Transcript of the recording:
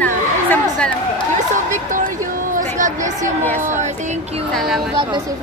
Isang buga lang po. You're so victorious. God bless you more. Yes, po. Thank you. God Salamat po. bless you.